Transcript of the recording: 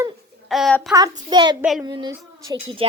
Part B bölümünü çekeceğim.